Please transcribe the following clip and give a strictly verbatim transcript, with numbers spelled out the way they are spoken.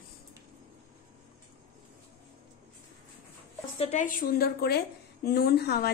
সমস্তটাই সুন্দর করে নুন হাওয়া।